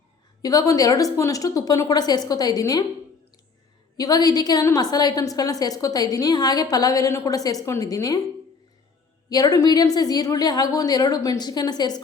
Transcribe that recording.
ಇವಾಗ ಒಂದು 2 ಸ್ಪೂನಷ್ಟು ತುಪ್ಪನೂ ಕೂಡ ಸೇರಿಸ್ಕೊತಾ ಇದ್ದೀನಿ. ಇವಾಗ ಇದಕ್ಕೆ ನಾನು ಮಸಾಲೆ ಐಟಮ್ಸ್ಗಳನ್ನ ಸೇರಿಸ್ಕೊತಾ ಇದ್ದೀನಿ. ಹಾಗೆ ಪಲಾವ್ ಎಲೆನೂ ಕೂಡ ಸೇರಿಸ್ಕೊಂಡಿದ್ದೀನಿ. 2 ಮೀಡಿಯಮ್ ಸೈಜ್ ಈರುಳ್ಳಿ ಹಾಗೂ ಒಂದು 2 ಮೆಣಸಿನ್ಕಾಯಿನ.